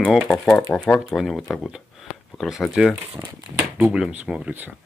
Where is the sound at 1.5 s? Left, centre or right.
Centre.